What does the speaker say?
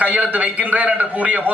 கையெழுத்து வைக்கின்றேன் என்று கூறிய.